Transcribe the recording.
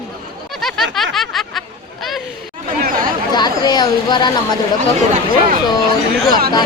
ಜಾತ್ರೆಯ ವಿವರ ನಮ್ಮ ದೊಡ್ಡಪ್ಪ ಕೊಟ್ಟರು. ಸೊ ನಿಮಗೂ ಅರ್ಥ.